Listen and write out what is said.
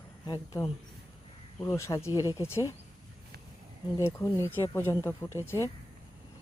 একদম পুরো সাজিয়ে রেখেছে। দেখুন নিচে পর্যন্ত ফুটেছে।